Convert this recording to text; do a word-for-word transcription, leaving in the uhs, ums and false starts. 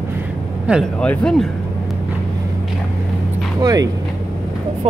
Hello, Ivan. Oi.